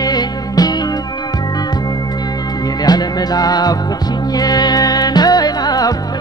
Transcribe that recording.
የኔ ዓለም ናፍቅሽኝ ነይ።